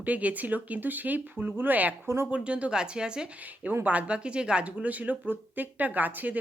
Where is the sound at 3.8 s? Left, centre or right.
Right.